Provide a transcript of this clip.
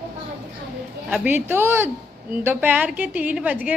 अभी तो दोपहर के 3 बज गए।